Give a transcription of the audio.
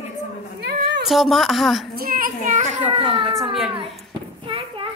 Co ma? Aha. Takie okrągłe, co mieli.